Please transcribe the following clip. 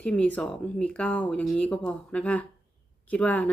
ที่มี2มี9อย่างนี้ก็พอนะคะ คิดว่านะ